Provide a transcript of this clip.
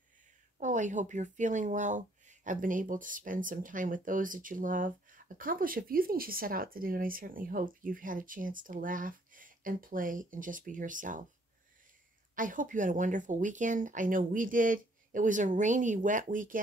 Oh, I hope you're feeling well, have been able to spend some time with those that you love, accomplish a few things you set out to do, and I certainly hope you've had a chance to laugh and play and just be yourself. I hope you had a wonderful weekend. I know we did. It was a rainy, wet weekend.